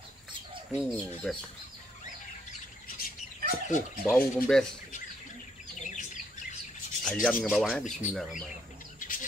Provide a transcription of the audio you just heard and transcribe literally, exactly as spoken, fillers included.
Uh, best. Uh, bau pun best. Ayam dengan bawang eh. Bismillahirrahmanirrahim.